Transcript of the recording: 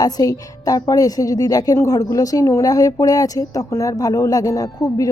আসেই, তারপরে এসে যদি দেখেন ঘরগুলো সেই নোংরা হয়ে পড়ে আছে, তখন আর ভালোও লাগে না, খুব।